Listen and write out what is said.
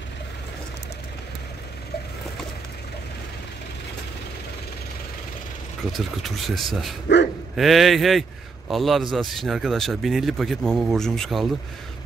Katır kutur sesler. Hey hey. Allah rızası için arkadaşlar 1050 paket mama borcumuz kaldı.